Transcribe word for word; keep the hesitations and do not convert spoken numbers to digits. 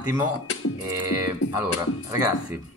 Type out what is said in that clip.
Attimo, eh, allora ragazzi.